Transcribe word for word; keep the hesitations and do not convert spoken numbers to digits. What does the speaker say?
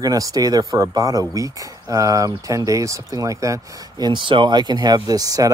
We're gonna stay there for about a week, um, ten days, something like that. And so I can have this set